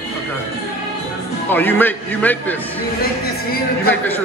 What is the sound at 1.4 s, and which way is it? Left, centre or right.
A man's voice, centre.